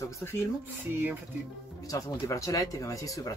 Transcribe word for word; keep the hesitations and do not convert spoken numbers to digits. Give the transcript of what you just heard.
Questo film. Sì, infatti. Ci sono molti braccialetti, abbiamo messi su i.